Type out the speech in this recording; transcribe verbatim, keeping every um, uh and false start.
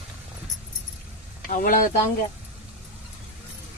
அவ்வளவு தாங்க.